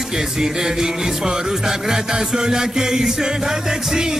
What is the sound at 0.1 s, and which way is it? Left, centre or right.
A man's voice, centre.